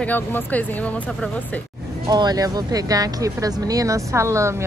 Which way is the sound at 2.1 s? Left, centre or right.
Centre.